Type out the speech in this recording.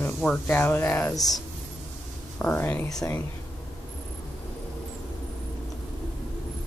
Work out as or anything.